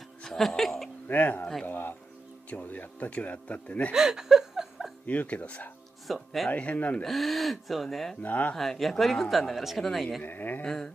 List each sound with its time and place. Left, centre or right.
0.2 s music: centre
1.0 s speech: left
1.7 s speech: left
2.5 s speech: left
3.9 s a sound: centre
5.0 s speech: left
6.0 s speech: centre
6.5 s speech: left
7.1 s speech: centre
8.2 s speech: left
8.5 s speech: centre
10.2 s speech: left
10.6 s a sound: centre